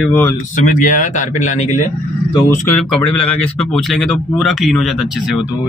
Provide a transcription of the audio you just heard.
वो सुमित गया है तारपीन लाने के लिए, तो उसको जब कपड़े भी लगा के इस पर पोंछ लेंगे तो पूरा क्लीन हो जाता अच्छे से वो। तो।